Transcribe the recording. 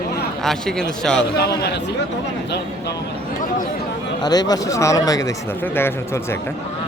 80 কিন্তু শাহ আলম। আর এই পাশে শাহ আলম ভাইকে দেখছি দর্শক, দেখাশোনা চলছে একটা।